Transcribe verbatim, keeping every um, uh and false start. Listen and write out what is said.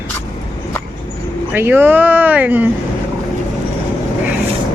Ayun.